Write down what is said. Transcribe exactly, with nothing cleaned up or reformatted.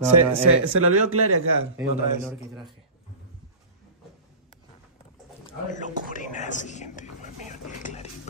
se, No, no, eh, se, se lo olvidó Clary acá. Es una menor que traje. Locura así, gente. No es mío ni es Clarito.